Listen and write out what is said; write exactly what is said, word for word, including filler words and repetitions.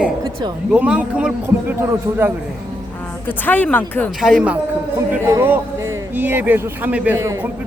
그쵸. 요만큼을 컴퓨터로 조작을 해. 아, 그 차이만큼. 차이만큼 컴퓨터로 네. 이의 배수, 삼의 배수 네. 컴퓨터.